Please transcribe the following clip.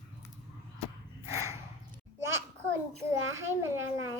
และคนเกลือให้มันละลาย